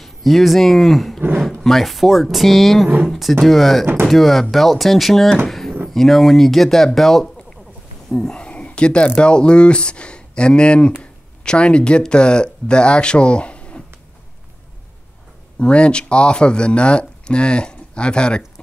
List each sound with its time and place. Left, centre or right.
0.0 s speech: centre
5.5 s drawer open or close: centre
5.9 s speech: centre
8.1 s speech: left
15.6 s speech: left